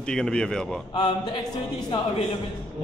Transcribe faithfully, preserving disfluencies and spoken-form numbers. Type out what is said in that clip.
Going to be available? Um, the X thirty is now available.